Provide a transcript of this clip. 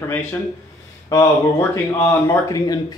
Information. We're working on marketing and